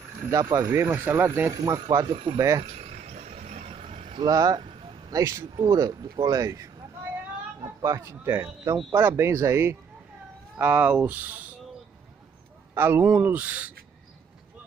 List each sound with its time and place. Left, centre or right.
0.3 s speech: right
0.7 s speech: right
1.6 s speech: right
4.3 s speech: right
8.3 s speech: right
10.6 s speech: centre
12.7 s speech: right